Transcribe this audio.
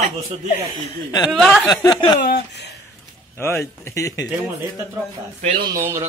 Você diga aqui, diga. Vai. Olha. Tem uma letra trocada. Pelo número.